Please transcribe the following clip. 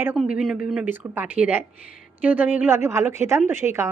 এরকম বিভিন্ন বিভিন্ন বিস্কুট পাঠিয়ে দেয়। যেহেতু আমি এগুলো আগে ভালো খেতাম, তো সেই কারণে।